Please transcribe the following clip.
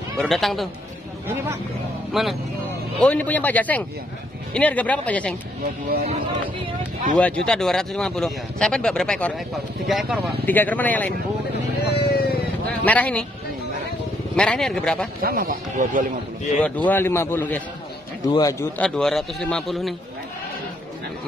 Baru datang tuh. Ini, Pak. Mana? Oh, ini punya Pak Jaseng. Iya. Ini harga berapa, Pak Jaseng? 2250. 2.250.000. Iya. Sampai berapa ekor? 3 ekor. 3 ekor, Pak. 3 ekor mana yang lain? Merah ini? Ini merah. Merah ini harga berapa? Sama, Pak. 2250. 2250, guys. 2.250.000 nih.